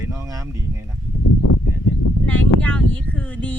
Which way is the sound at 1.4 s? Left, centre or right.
Left.